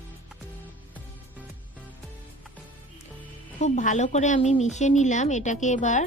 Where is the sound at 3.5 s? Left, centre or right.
Left.